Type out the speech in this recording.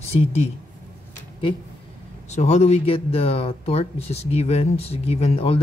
CD. Okay, so how do we get the torque? This is given. This is given all.